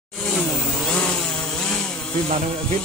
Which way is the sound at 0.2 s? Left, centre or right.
Centre.